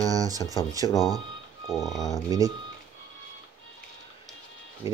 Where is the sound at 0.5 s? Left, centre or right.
Centre.